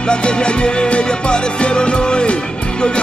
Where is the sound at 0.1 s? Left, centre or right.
Left.